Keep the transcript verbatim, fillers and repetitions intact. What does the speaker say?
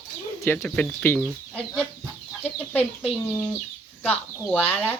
เจี๊ยบจะเป็นปิง เจี๊ยบเจี๊ยบจะเป็นปิงเกาะผัวแล้ว